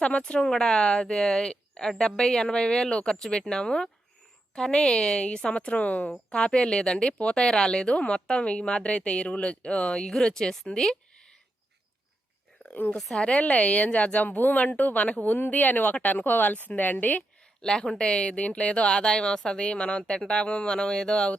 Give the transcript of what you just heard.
సంవత్సరం కూడా 70-80 వేలు ఖర్చు పెట్టినాము. కానీ ఈ సంవత్సరం కాపే లేదండి, పూతే రాలేదు. మొత్తం ఈ మాదిరి అయితే ఎరువులు ఇగురు వచ్చేసింది. ఇంక సరేలే ఏం చేద్దాం, భూమి అంటూ మనకు ఉంది అని ఒకటి అనుకోవాల్సిందే అండి. లేకుంటే దీంట్లో ఏదో ఆదాయం వస్తుంది, మనం తింటాము, మనం ఏదో.